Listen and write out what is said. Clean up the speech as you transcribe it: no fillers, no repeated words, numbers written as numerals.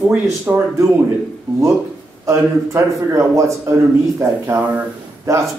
Before you start doing it, look under, try to figure out what's underneath that counter. That's